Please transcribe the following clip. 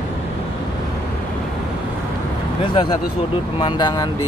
Ini salah satu sudut pemandangan di